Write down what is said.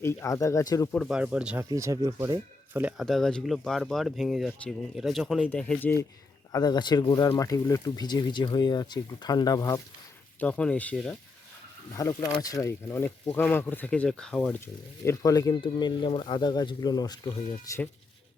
এই আদা গাছের উপর বারবার ঝাঁপিয়ে ঝাঁপিয়ে পড়ে, ফলে আদা গাছগুলো বারবার ভেঙে যাচ্ছে। এবং এরা যখন এই দেখে যে আদা গাছের গোড়ার মাটিগুলো একটু ভিজে ভিজে হয়ে যাচ্ছে, একটু ঠান্ডা ভাব, তখন এসে এরা ভালো করে আঁচড়ায়। এখানে অনেক পোকামাকড় থাকে যা খাওয়ার জন্য। এর ফলে কিন্তু মেনলি আমার আদা গাছগুলো নষ্ট হয়ে যাচ্ছে।